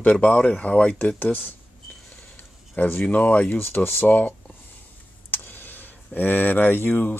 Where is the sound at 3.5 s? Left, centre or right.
Left.